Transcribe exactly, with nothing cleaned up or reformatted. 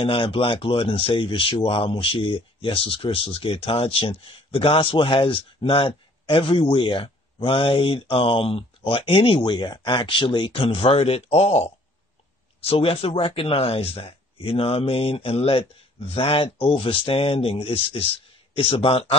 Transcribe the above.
And I, Black Lord and Savior, Shua HaMoshiach, Jesus Christus Getachin. The gospel has not everywhere, right, um, or anywhere actually converted all. So we have to recognize that, you know what I mean? And let that overstanding, it's, it's, it's about